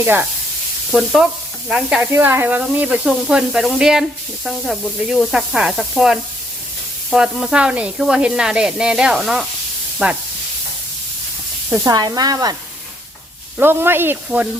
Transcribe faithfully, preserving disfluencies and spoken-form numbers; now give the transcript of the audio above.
ก็ ฝนตกหลังจากที่ว่าให้ว่าต้องมีไปส่งเพิ่นไปโรงเรียนสั่งสบุญไปอยู่ซักผ้าซักพร พอตอนเช้านี่คือว่าเห็นหน้าแดดแน่แล้วเนาะ บัด สายๆมาบัด ลงมาอีกฝน